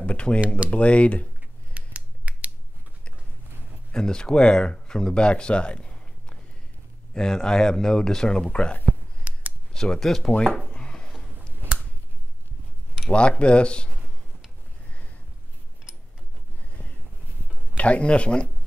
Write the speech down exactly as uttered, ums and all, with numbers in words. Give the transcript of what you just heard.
Between the blade and the square from the back side, and I have no discernible crack. So at this point, lock this, tighten this one.